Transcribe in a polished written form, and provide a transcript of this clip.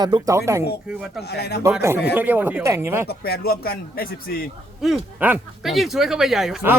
ลูกเต๋าแต่ง คือว่าต้องแต่ง ต้องแต่งแกบอกต้องแต่งใช่ไหม กับ8รวมกันได้14 นั่น ก็ยิ่งสวยเข้าไปใหญ่ เอา